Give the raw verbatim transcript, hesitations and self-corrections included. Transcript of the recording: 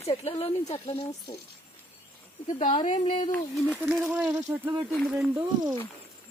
చెట్లలో నుంచి అట్లనే వస్తాయి. ఇక దారేం లేదు. ఈ మిట్ట మీద కూడా ఏదో చెట్లు పెట్టింది రెండు.